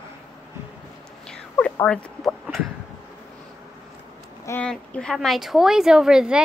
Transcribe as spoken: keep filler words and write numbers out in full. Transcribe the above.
What are the, what? And you have my toys over there.